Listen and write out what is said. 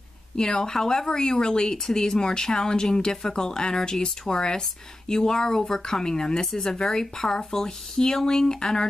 You know, however you relate to these more challenging, difficult energies, Taurus, you are overcoming them. This is a very powerful healing energy.